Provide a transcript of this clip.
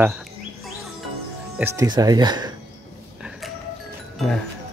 SD saya. Nah.